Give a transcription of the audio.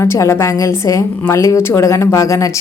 చాలా బ్యాంగిల్సే. మళ్ళీ ఇవి చూడగానే బాగా నచ్చి.